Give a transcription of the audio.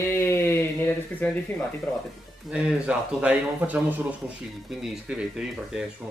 E nella descrizione dei filmati trovate tutto. Esatto, dai, non facciamo solo sconsigli, quindi iscrivetevi perché sono